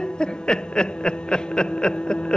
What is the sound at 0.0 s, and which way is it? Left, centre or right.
Snicker, left.